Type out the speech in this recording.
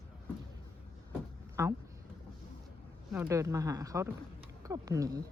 เอ้า เราเดินมาหาเขาก็หนี